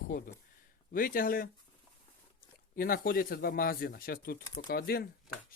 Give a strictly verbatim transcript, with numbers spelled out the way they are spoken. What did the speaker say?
Ходу. Витягли. І знаходяться два магазини. Зараз тут поки один. Так.